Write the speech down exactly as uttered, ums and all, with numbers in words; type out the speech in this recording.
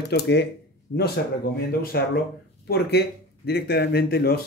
Que no se recomienda usarlo porque directamente los